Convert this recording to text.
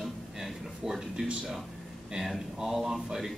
And can afford to do so. And all I'm fighting